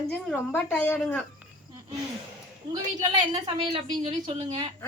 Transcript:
ரொம்ப டயர்டுங்க. உங்க வீட்லலாம் என்ன சமையல் அப்படின்னு சொல்லி சொல்லுங்க.